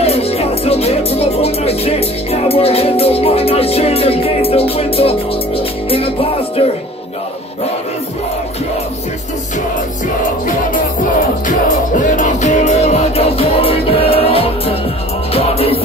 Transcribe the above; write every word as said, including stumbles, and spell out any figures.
Got some head from a one night stand. Now we're head to one night stand. The games with the an imposter. Not a I just fuck up, since the sun's up, I'm a fuck up, and I'm feeling like I'm falling down.